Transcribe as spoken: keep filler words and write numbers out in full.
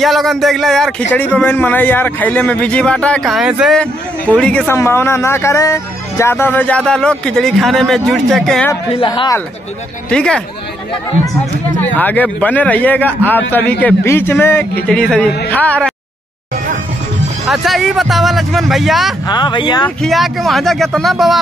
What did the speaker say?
भैया लोगन देख ला यार, खिचड़ी पे बहन मनाई यार, खैले में बिजी बाटा, काहे से पूरी की संभावना ना करे, ज्यादा से ज्यादा लोग खिचड़ी खाने में जुट चुके हैं फिलहाल। ठीक है, आगे बने रहिएगा आप सभी के बीच में, खिचड़ी सभी खा रहे। अच्छा ये बतावा लक्ष्मण भैया। हाँ भैया, खिया के वहाँ जा कितना बवाल।